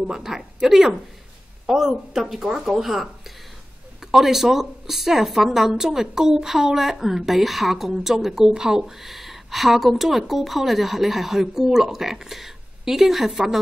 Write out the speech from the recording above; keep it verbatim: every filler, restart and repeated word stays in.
問題。有啲人，我要特別講一講下，我哋所即係粉冷中嘅高拋咧，唔比下降中嘅高拋。下降中嘅高拋咧，就係你係去沽落嘅，已經係粉冷。